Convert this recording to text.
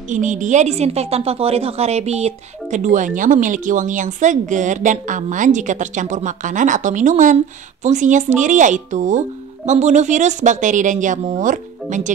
Ini dia disinfektan favorit Hoka Rabbit. Keduanya memiliki wangi yang seger dan aman jika tercampur makanan atau minuman. Fungsinya sendiri yaitu membunuh virus, bakteri, dan jamur, mencegah